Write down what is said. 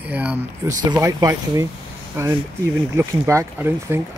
It was the right bike for me, and even looking back, I don't think I